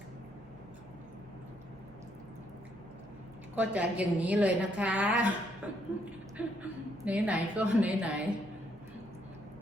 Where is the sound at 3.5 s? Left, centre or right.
Centre.